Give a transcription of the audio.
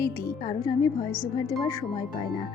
দিই, কারণ আমি ভয়েস ওভার দেওয়ার সময় পাই না।